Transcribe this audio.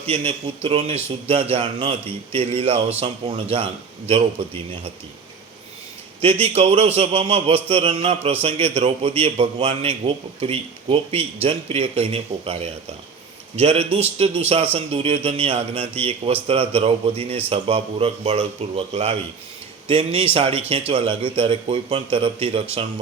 અને પુત્રોને સુદ્ધા જાણ ન હતી, તે લીલાઓ સંપૂર્ણ જાણ દ્રૌપદીને હતી. તેથી કૌરવ સભામાં વસ્ત્રહરણના પ્રસંગે દ્રૌપદીએ ભગવાનને ગોપી જનપ્રિય કહીને પોકાર્યા હતા. જ્યારે દુષ્ટ દુશાસન દુર્યોધનની આજ્ઞાથી એક વસ્ત્રા દ્રૌપદીને સભાપૂર્વક બળપૂર્વક લાવી તેમની સાડી ખેંચવા લાગ્યો, ત્યારે કોઈ પણ તરફથી રક્ષણ.